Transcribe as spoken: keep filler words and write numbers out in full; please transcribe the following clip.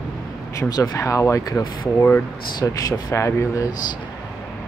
In terms of how I could afford such a fabulous